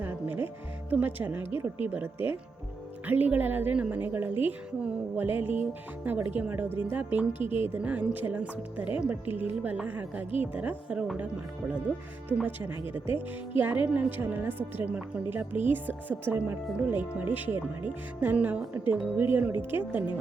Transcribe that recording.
ಆದಮೇಲೆ ತುಂಬ ಚೆನ್ನಾಗಿ ರೊಟ್ಟಿ ಬರುತ್ತೆ. ಹಳ್ಳಿಗಳಲ್ಲಾದರೆ ನಮ್ಮ ಮನೆಗಳಲ್ಲಿ ಒಲೆಯಲ್ಲಿ ನಾವು ಅಡುಗೆ ಮಾಡೋದ್ರಿಂದ ಬೆಂಕಿಗೆ ಇದನ್ನು ಹಂಚೆಲ್ಲ ಸುಡ್ತಾರೆ. ಬಟ್ ಇಲ್ಲಿ ಇಲ್ವಲ್ಲ, ಹಾಗಾಗಿ ಈ ಥರ ರೌಂಡಾಗಿ ಮಾಡ್ಕೊಳ್ಳೋದು ತುಂಬ ಚೆನ್ನಾಗಿರುತ್ತೆ. ಯಾರ್ಯಾರು ನನ್ನ ಚಾನಲ್ನ ಸಬ್ಸ್ಕ್ರೈಬ್ ಮಾಡ್ಕೊಂಡಿಲ್ಲ, ಪ್ಲೀಸ್ ಸಬ್ಸ್ಕ್ರೈಬ್ ಮಾಡಿಕೊಂಡು ಲೈಕ್ ಮಾಡಿ, ಶೇರ್ ಮಾಡಿ. ನನ್ನ ವೀಡಿಯೋ ನೋಡಿದ್ದಕ್ಕೆ ಧನ್ಯವಾದ.